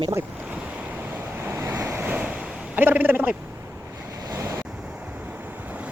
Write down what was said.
May tumakip. Ano ito, may tumakip.